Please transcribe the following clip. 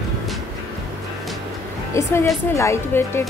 इसमें जैसे light weighted.